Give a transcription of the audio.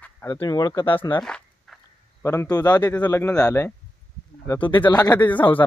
आता तुम्ही ओळखत असणार, परंतु जाऊ दे, त्याचं लग्न झालंय. आता तो त्याच्या लागला त्याच्या संसार.